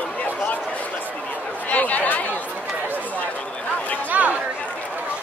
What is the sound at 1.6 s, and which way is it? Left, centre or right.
Chatter, left.